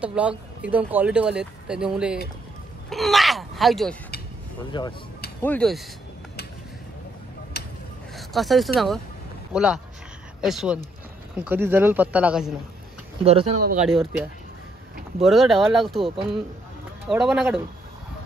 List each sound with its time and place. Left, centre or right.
0.0 s speech: centre
2.9 s groan: centre
4.7 s speech: centre
7.5 s a sound: left
8.2 s a sound: centre
8.7 s speech: centre
13.2 s speech: centre
15.2 s speech: centre
17.1 s speech: centre